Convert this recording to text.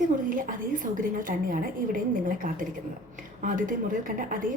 മുറിയിലെ അതേ സൗകര്യങ്ങൾ തന്നെയാണ് ഇവിടെയും നിങ്ങളെ കാത്തിരിക്കുന്നത്. ആദ്യത്തെ മുറിയിൽ കണ്ട അതേ